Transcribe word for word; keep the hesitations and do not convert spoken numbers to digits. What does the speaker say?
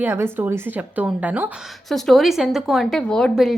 అవే stories చెప్తూ ఉంటాను. So stories ఎందుకు అంటే వర్డ్ బిల్డింగ్.